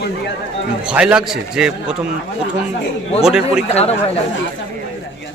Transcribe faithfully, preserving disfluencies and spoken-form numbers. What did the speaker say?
ভয় লাগছে যে প্রথম প্রথম বোর্ডের পরীক্ষা? আরও ভয় লাগছে।